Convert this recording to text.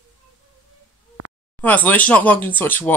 Right, so she's not vlogged in such a while.